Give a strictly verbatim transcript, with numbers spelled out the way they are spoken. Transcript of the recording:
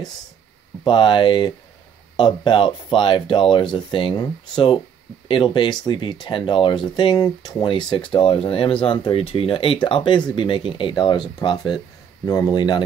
By about five dollars a thing. So it'll basically be ten dollars a thing, twenty-six dollars on Amazon, thirty-two, you know, eight. I'll basically be making eight dollars of profit normally, not